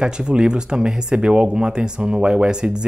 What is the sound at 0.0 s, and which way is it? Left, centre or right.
Speech, centre.